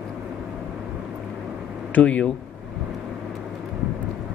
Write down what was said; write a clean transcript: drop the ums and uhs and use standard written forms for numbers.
To you.